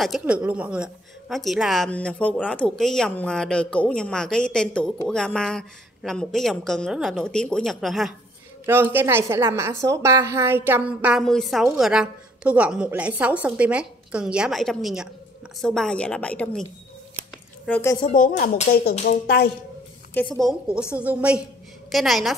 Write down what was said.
Là chất lượng luôn mọi người ạ. Nó chỉ là phôi của nó thuộc cái dòng đời cũ, nhưng mà cái tên tuổi của Gamma là một cái dòng cần rất là nổi tiếng của Nhật rồi ha. Rồi cây này sẽ là mã số 3236 g, thu gọn 106 cm, cần giá 700.000 ạ. Mã số 3 giá là 700.000. Rồi cây số 4 là một cây cần câu tay. Cây số 4 của Suzumi. Cây này nó